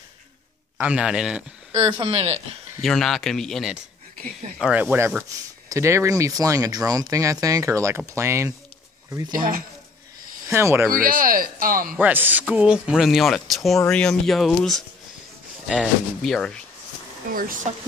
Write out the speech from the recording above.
I'm not in it. Or if I'm in it. You're not going to be in it. Okay, good. Alright, whatever. Today we're going to be flying a drone thing, I think, or like a plane. What are we flying? Yeah. Whatever it is. We're at school. We're in the auditorium, yos. And we are... And we're sucking.